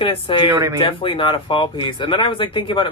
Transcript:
Gonna say, Do you know what I mean? Definitely not a fall piece. And then I was like thinking about it.